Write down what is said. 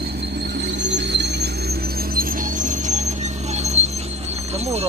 Temu.